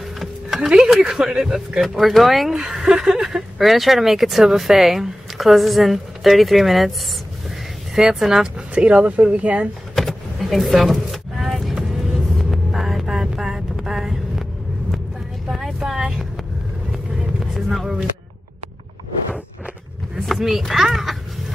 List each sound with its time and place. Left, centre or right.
0.6 s speech: centre
7.9 s speech: centre
8.7 s speech: right
9.9 s vehicle: centre
15.5 s vehicle: centre
17.6 s a sound: centre
20.2 s speech: centre